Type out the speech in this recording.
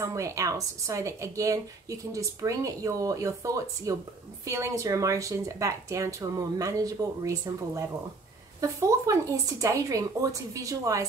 Somewhere else, so that again you can just bring your thoughts, your feelings, your emotions back down to a more manageable, reasonable level. The fourth one is to daydream or to visualize.